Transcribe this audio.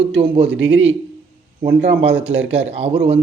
29 degree 1ஆம் பாதத்தில் இருக்கார். அவர்.